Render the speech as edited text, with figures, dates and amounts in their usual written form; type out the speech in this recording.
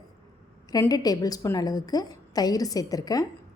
2 table spoon அளவுக்கு தயிர் சேர்த்துருக்கேன்.